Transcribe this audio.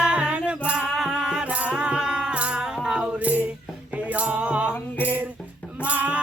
বাড়াও রে অঙ্গের।